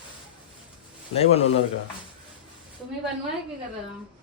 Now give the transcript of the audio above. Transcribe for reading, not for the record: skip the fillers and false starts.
नाही बनवणार का? तुम्ही बनवाय की करा.